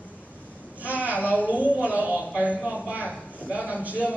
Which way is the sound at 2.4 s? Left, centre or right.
Right.